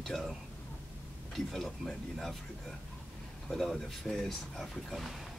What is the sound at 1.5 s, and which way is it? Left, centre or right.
Speech, centre.